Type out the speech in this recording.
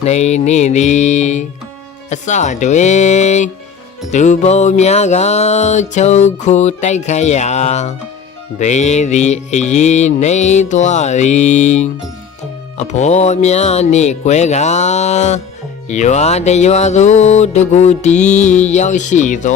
နှိမ်နင်းသည်။ အစတွင် သူပုန်များက ချုံခိုတိုက်ခိုက်ရာ ဘုရင်သည် အရေးနိမ့်သွားသည်။ အဖော်များနှင့်ကွဲကာ ရွာတရွာသို့ တကူတည်းရောက်ရှိသ